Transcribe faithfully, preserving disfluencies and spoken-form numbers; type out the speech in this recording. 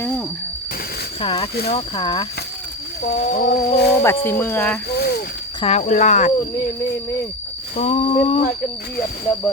ขาพี่น้องขา โอ้ บัตรสีเมือ ขาอุลาด นี่นี่นี่ โอ้ เป็นพากันเหยียบแล้วบ่